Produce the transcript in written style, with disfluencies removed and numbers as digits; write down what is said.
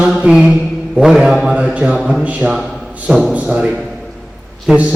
शांती बऱ्या मनाच्या मनशाक संवसारीक.